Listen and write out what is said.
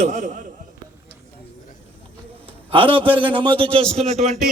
ఆరో పేరుగా నమోదు చేసుకున్నటువంటి.